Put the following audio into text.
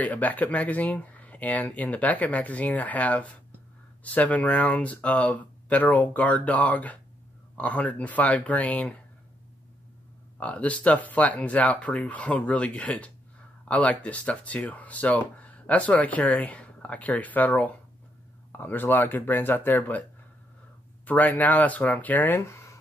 A backup magazine, and in the backup magazine I have 7 rounds of Federal Guardog 105 grain. This stuff flattens out pretty really good. I like this stuff too. So that's what I carry. I carry Federal. There's a lot of good brands out there, but for right now, that's what I'm carrying.